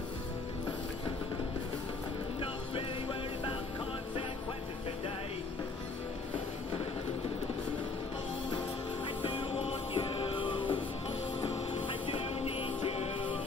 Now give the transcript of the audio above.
Not really worried about consequences today. I do want you. I do need you.